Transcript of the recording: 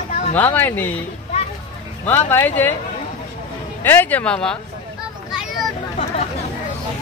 মামাই নি মামা, এই যে, এই যে মামা।